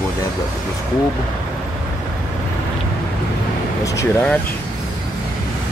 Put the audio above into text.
Por dentro dos cubos. Os tirantes.